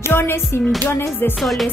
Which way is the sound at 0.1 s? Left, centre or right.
Left.